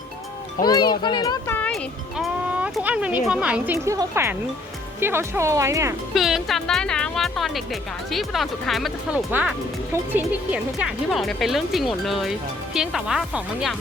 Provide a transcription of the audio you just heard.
เขาเลยรอด เขาเลยรอดไป อ๋อ ทุกอันมันมีความหมายจริงๆที่เขาแขวนที่เขาโชว์ไว้เนี่ย คือจำได้นะว่าตอนเด็กๆอ่ะที่ตอนสุดท้ายมันจะสรุปว่าทุกชิ้นที่เขียนทุกอย่างที่บอกเนี่ยเป็นเรื่องจริงหมดเลย เพียงแต่ว่าของบางอย่าง